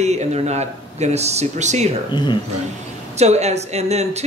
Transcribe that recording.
and they're not going to supersede her. Mm-hmm. Right. So and then